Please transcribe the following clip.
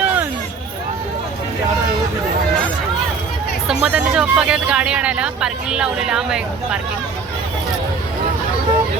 संमत आणि त्याच्या पप्पा गेलेत गाडी आणायला. पार्किंग लावले, लांब आहे पार्किंग.